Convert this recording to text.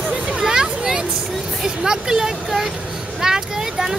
Sinterklaasmuts is makkelijker maken dan een